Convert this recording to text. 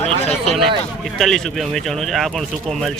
641 રૂપિયા વેચાણો છે. આ પણ સૂકો માલ.